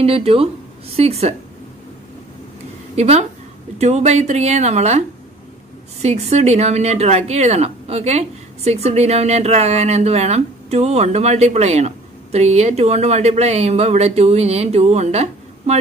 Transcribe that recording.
Into 2 6. ഇപ്പം 2 by 3യെ നമ്മൾ 6 denominator ആക്കി എഴുതണം. ഓക്കെ, 6 ഡിനോമിനേറ്റർ ആകാൻ എന്ത് വേണം? 2 കൊണ്ട് മൾട്ടിപ്ലൈ ചെയ്യണം. 3യെ 2 കൊണ്ട് മൾട്ടിപ്ലൈ ചെയ്യുമ്പോൾ ഇവിടെ 2വിനെയും 2 കൊണ്ട്.